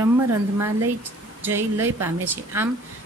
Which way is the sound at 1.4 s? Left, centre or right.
Centre.